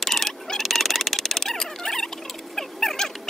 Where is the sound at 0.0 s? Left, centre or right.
Centre.